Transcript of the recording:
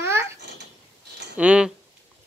Ừ.